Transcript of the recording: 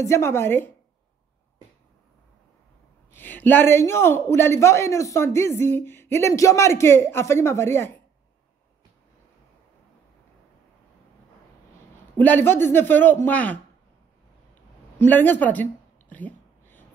Zia mavare. La Réunion, ulalivao 1,70 euro, ile mtrio marke afanye mavare yahe. Ulalivao 19 euros mwaha. Mla Réunion sipara trini? Rien.